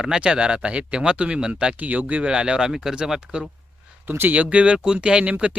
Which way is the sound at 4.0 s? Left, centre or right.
Right.